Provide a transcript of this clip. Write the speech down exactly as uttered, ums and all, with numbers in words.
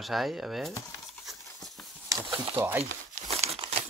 Hay, a ver. Poquito hay.